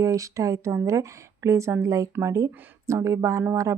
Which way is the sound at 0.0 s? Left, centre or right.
Right.